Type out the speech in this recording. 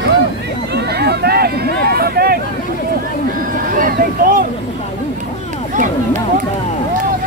Ternyata.